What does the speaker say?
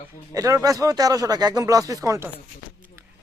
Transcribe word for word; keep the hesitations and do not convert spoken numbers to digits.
এটার প্রাইস পড়বে তেরোশো টাকা, একদম blouse piece contrast.